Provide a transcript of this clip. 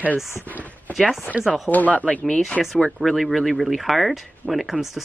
Because Jess is a whole lot like me. She has to work really, really, really hard when it comes to